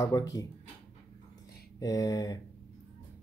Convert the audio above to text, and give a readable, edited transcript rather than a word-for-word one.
Água aqui.